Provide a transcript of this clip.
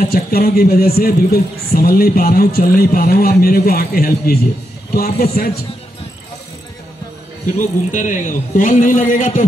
चक्करों की वजह से बिल्कुल संभल नहीं पा रहा हूँ, चल नहीं पा रहा हूँ, आप मेरे को आके हेल्प कीजिए। तो आपको सर्च फिर वो घूमता रहेगा, कॉल नहीं लगेगा तो।